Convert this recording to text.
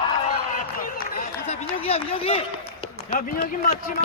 괜찮아, 민혁이야, 민혁이. 야, 민혁이 맞지 마.